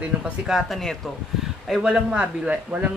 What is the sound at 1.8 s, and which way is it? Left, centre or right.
A man's voice, centre.